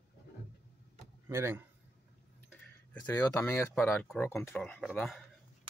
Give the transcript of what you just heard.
Miren, este video también es para el cruise control, ¿verdad?